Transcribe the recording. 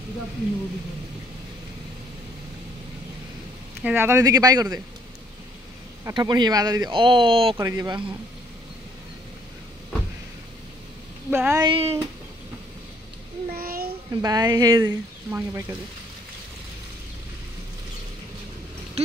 ହେ ଦାଦା ଦିଦିକେ ବାଇ କରିଦେ। ପାଠ ପଢ଼ି ଯିବା ଦାଦା ଦିଦି, ଓ କରିଯିବା, ହଁ। Bye. Bye. Bye, ହେ ଦେ, ମାକେ ବାଇ କରିଦେ।